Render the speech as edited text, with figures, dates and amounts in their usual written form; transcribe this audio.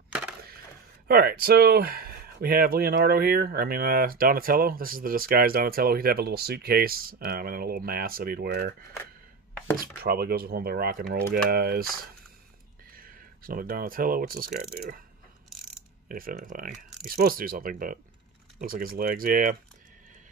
Alright, so we have Leonardo here. I mean, Donatello. This is the disguised Donatello. He'd have a little suitcase and then a little mask that he'd wear. This probably goes with one of the rock and roll guys. There's another Donatello. What's this guy do? If anything. He's supposed to do something, but looks like his legs, yeah.